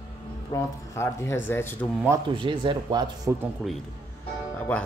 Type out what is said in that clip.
Pronto, hard reset do Moto G04 foi concluído. Aguardar.